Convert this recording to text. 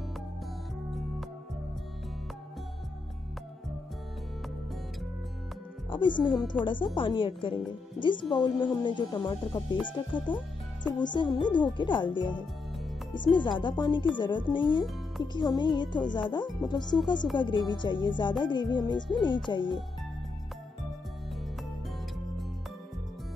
अब इसमें हम थोड़ा सा पानी ऐड करेंगे। जिस बाउल में हमने जो टमाटर का पेस्ट रखा था सिर्फ उसे हमने धो के डाल दिया है। इसमें ज़्यादा पानी की ज़रूरत नहीं है क्योंकि हमें ये थोड़ा ज़्यादा मतलब सूखा सूखा ग्रेवी चाहिए, ज़्यादा ग्रेवी हमें इसमें नहीं चाहिए।